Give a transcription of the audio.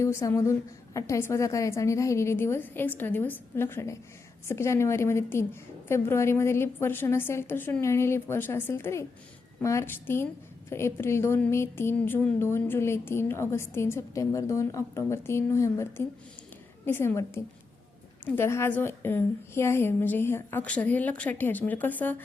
दिवसामधून 28 वजा करायचा आणि राहिलेले दिवस एक्स्ट्रा दिवस लक्षात आहे. जसं की जानेवारीमध्ये 3, फेब्रुवारीमध्ये लीप वर्ष नसेल तर 0 आणि लीप वर्ष असेल तर 1, मार्च 3, एप्रिल 2, मे 3, जून 2, जुलै 3, August 3, September 2, October 3, November 3, December 3. तर हा जो हे आहे, म्हणजे हे अक्षर हे लक्षात ठेवायचे, म्हणजे कसं.